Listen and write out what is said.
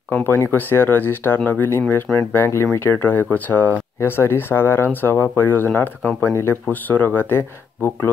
कम्पनीको share registrar Nabil investment bank limited रहेको छ। यसरी साधारण सभा प्रयोजनार्थ कम्पनीले पुस 16 गते बुक क्लोज।